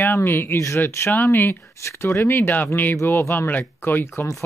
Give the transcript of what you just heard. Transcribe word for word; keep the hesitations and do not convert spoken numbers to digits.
I rzeczami, z którymi dawniej było wam lekko i komfortowo.